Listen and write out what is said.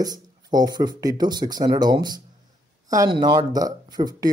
Is 450 to 600 ohms and not the 50